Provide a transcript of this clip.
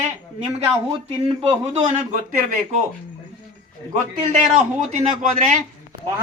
ನಿಮ್ಗೆ ಆ ಹೂ ತಿನ್ನಬಹುದು ಅನ್ನೋದು ಗೊತ್ತಿರಬೇಕು. ಗೊತ್ತಿಲ್ಲದೆ ಇರೋ ಹೂ ತಿನ್ನಕ್ ಹೋದ್ರೆ.